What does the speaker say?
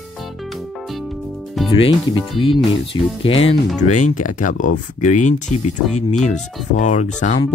Drink between meals. You can drink a cup of green tea between meals. For example,